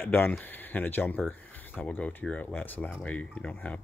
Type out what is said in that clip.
Done, and a jumper that will go to your outlet, so that way you don't have